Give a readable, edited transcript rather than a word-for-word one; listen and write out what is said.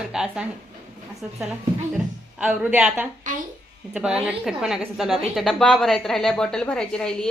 का असं आहे. असंच चला तर आवरू द्या आता. इथं बघा नटखटपणा कसं चालू आहे. आता इथं डब्बा भरायचा राहिला, बॉटल भरायची राहिली.